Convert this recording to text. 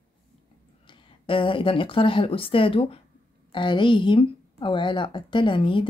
إذا اقترح الأستاذ عليهم أو على التلاميذ.